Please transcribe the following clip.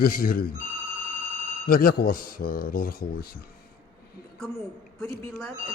10 гривень. Як у вас розраховується? Кому? Перебила.